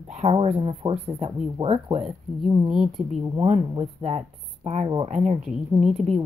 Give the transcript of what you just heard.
Powers and the forces that we work with, you need to be one with that spiral energy. You need to be